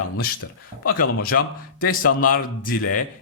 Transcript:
Yanlıştır. Bakalım hocam. Destanlar dile,